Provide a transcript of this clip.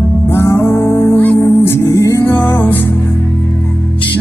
Mouthing off.